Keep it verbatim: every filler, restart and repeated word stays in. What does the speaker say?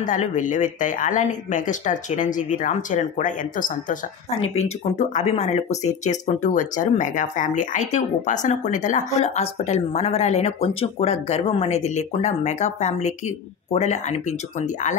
ఆనందాలు వెల్లువెత్తాయి. అలానే మెగాస్టార్ చిరంజీవి, రామ్ చరణ్ కూడా ఎంతో సంతోషాన్ని పెంచుకుంటూ అభిమానులకు షేర్ చేసుకుంటూ వచ్చారు మెగా ఫ్యామిలీ. అయితే ఉపాసన కొణిదెల అపోలో హాస్పిటల్ మనవరాలైన కొంచెం కూడా గర్వం అనేది లేకుండా మెగా ఫ్యామిలీకి కోడలు అనిపించుకుంది. అలా.